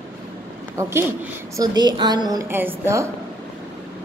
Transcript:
Okay, so they are known as the